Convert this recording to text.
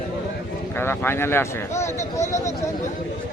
কারা ফাইনালে আসে।